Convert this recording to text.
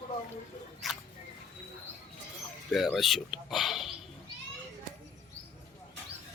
Parachute.